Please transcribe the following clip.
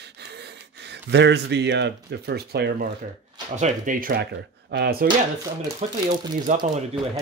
There's the first player marker. Oh, sorry, the day tracker. So yeah, I'm going to quickly open these up. I want to do a